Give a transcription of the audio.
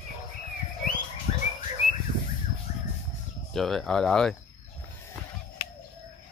Trời ơi, đỡ ơi.